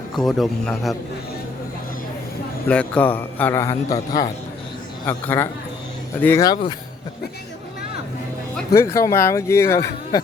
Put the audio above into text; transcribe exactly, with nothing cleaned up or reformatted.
โคดมนะครับ และก็อรหันตธาตุ อัคระ สวัสดีครับ เพิ่งเข้ามาเมื่อกี้ครับ